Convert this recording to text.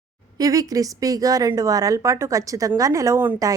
ఇవి క్రిస్పీగా 2 వారాల పాటు ఖచ్చితంగా నిలవ ఉంటాయి.